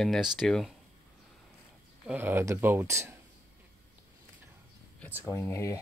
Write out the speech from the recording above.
Stainless steel, the bolt. It's going here.